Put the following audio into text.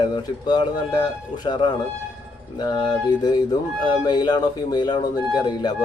പക്ഷെ ഇപ്പോൾ ആൾ നല്ല ഉഷാറാണ്. ഇതും മെയിലാണോ ഫീമെയിലാണോ എന്ന് എനിക്കറിയില്ല. അപ്പോൾ